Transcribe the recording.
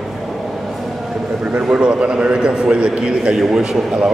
El primer vuelo de Pan American fue de aquí, de Cayo Hueso a La